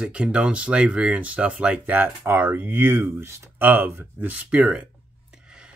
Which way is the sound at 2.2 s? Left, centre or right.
Right.